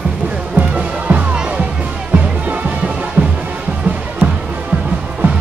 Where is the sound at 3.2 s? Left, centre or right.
Right.